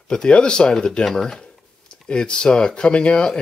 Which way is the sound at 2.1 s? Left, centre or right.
Left.